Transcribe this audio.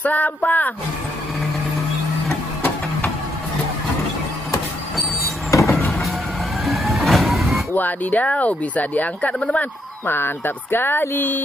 Sampah. Wadidaw, bisa diangkat teman-teman. Mantap sekali.